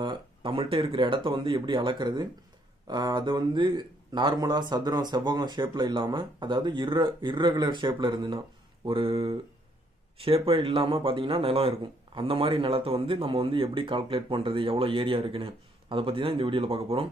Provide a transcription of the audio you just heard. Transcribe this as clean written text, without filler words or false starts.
நம்மள்ட்ட இருக்கிற இடத்த வந்து எப்படி அளக்கிறது, அது வந்து நார்மலாக சதுரம் செவ்வகம் ஷேப்பில் இல்லாமல், அதாவது இர்ரெகுலர் ஷேப்பில் இருந்துன்னா, ஒரு ஷேப்பே இல்லாமல் பார்த்தீங்கன்னா நிலம் இருக்கும். அந்த மாதிரி நிலத்தை வந்து நம்ம வந்து எப்படி கால்குலேட் பண்ணுறது, எவ்வளோ ஏரியா இருக்குன்னு அதை பற்றி தான் இந்த வீடியோவில் பார்க்க போகிறோம்.